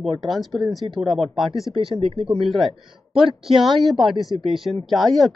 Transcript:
बहुत ट्रांसपेरेंसी, थोड़ा बहुत पार्टिसिपेशन देखने को मिल रहा है। पर क्या ये पार्टिसिपेशन, क्या ये